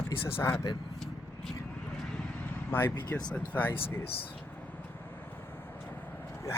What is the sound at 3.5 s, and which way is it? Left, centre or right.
Speech, left.